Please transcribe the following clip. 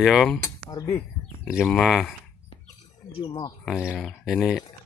Yom Arbi. Jummah. Jumah. Ayo, ini.